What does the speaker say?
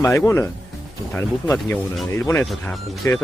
말고는 좀 다른 부품 같은 경우는 일본에서 다 공수해서.